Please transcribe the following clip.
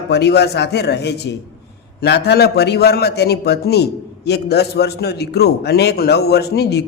પરિવાર સાથે રહે છે. નાથાના પરિવારમાં તેની પત્ની, એક 10 વર્ષનો દીકરો અને એક 9 વર્ષની દીકરી.